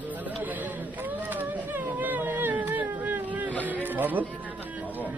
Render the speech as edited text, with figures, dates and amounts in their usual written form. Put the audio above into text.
బాబు.